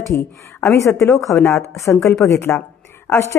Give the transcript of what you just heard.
आम्ही सत्यलोक हवनात संकल्प घेतला. आश्चर्य.